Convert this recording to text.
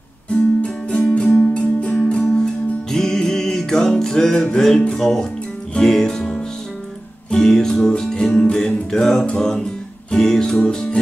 Die ganze Welt braucht Jesus, Jesus in den Dörfern, Jesus.